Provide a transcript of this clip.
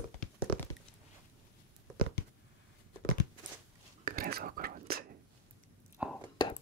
그래서 그런지